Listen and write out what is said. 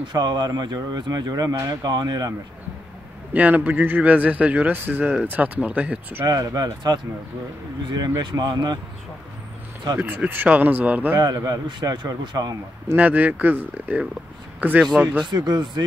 Uşaqlarıma görə, özümə görə mənə qane eləmir. Yəni bugünkü vəziyyətə görə sizə çatmır da heç cür. Bəli, bəli, çatmır. Bu 125 manatdan çatmır. 3 uşağınız var da? Bəli, bəli, 3 dənə körpə uşağım var. Nədir? Qız evladı? İkisi qızdır.